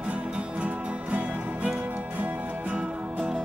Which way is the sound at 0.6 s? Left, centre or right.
Right.